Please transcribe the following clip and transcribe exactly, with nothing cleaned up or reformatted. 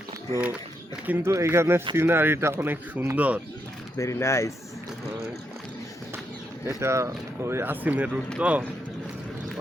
তো কিন্তু এখানে সিনারিটা অনেক সুন্দর। Very nice. এটা ওই আসিমের রুট তো।